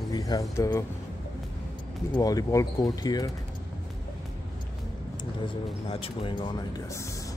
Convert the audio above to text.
We have the volleyball court here. There's a match going on, I guess.